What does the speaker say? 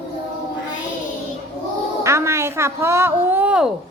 เอาใหม่ค่ะพ่ออู